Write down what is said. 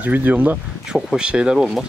Videomda çok hoş şeyler olmaz.